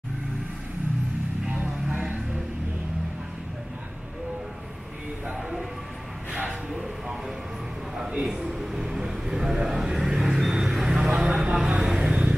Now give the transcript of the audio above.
Kalau kayak seperti ini masih banyak itu di satu stasiun. Tapi.